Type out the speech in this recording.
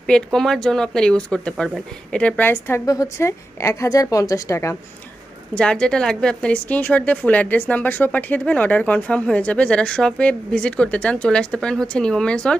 পেট কমার জন্য আপনার ইউজ করতে পারবেন। এটার প্রাইস থাকবে হচ্ছে 1050 টাকা। যার যেটা লাগবে আপনার স্ক্রিনশট দিয়ে full address number সহ পাঠিয়ে দেবেন, অর্ডার কনফার্ম হয়ে যাবে। যারা শপে ভিজিট করতে চান চলে আসতে পারেন হচ্ছে new women's world.